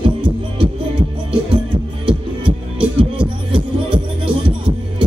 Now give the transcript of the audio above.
โยกการสุขภาพกันแล้วครับผม